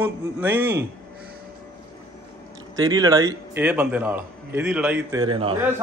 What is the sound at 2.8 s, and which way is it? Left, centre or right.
A man's voice, centre.